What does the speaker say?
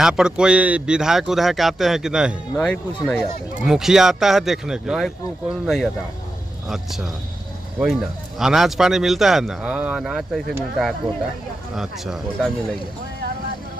यहाँ पर कोई विधायक उधायक आते हैं कि नहीं? नहीं, कुछ नहीं आता है। मुखिया आता है देखने के लिए? नहीं, कोई नहीं आता। अच्छा, कोई ना। अनाज पानी मिलता है ना? हाँ, अनाज तो ऐसे मिलता है, कोटा। अच्छा, कोटा मिलेगा।